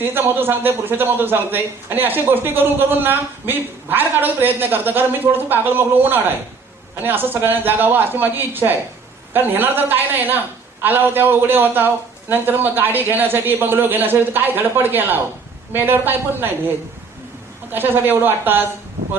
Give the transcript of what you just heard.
स्त्रीचं महत्व सांगतोय, पुरुषाचं महत्व सांगतोय आणि अशी गोष्टी करून करून ना मी बाहेर काढायचा प्रयत्न करतो, कारण मी थोडंसं पागल मोकळं उन्हाळा आहे आणि असं सगळ्यांना जागावं अशी माझी इच्छा आहे. कारण नेणार तर काय नाही ना, आला होत्या उघडे होता, नंतर मग गाडी घेण्यासाठी, बंगलो घेण्यासाठी काय धडपड केला हो, मेल्यावर काय पण नाही घेत, मग कशासाठी एवढं वाटतात?